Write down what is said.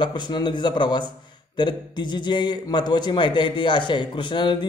कृष्णा नदीचा प्रवास, तर तिची जी महत्त्वाची माहिती आहे ती अशी आहे. कृष्णा नदी.